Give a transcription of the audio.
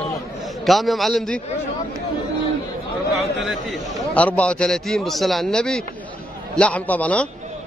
كام يا معلم دي؟ 34. 34 بالصلاة على النبي. لحم طبعا ها؟